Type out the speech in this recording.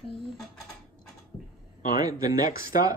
All right, the next stop.